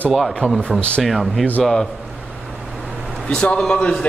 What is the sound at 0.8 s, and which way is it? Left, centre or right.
Speech, left.